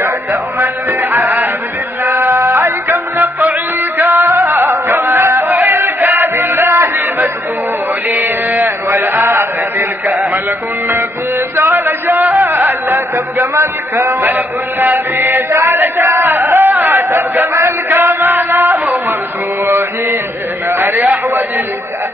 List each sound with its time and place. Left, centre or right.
0.0 s music: right
1.1 s music: right
4.0 s music: right
4.3 s music: right
8.1 s a sound: right
10.9 s music: right
12.4 s speech: right
15.7 s a sound: right
19.6 s mantra: right
20.6 s a sound: right